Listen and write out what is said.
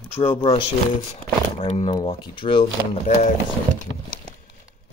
Drill brushes, got my Milwaukee drills in the bag so I can